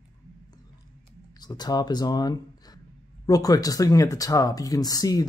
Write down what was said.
So the top is on. Real quick, just looking at the top, you can see